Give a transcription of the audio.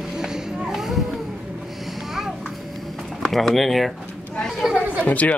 Nothing in here. What you got?